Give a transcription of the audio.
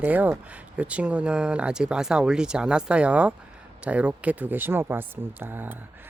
이 친구는 아직 마사 올리지 않았어요. 자, 이렇게 두 개 심어 보았습니다.